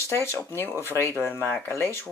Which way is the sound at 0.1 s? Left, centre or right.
Left.